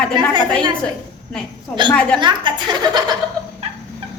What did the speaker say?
माझ्या नाकाचा इंच नाही, सॉरी, माझ्या नाकाचा.